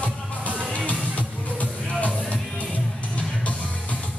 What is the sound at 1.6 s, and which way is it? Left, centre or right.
Music, left.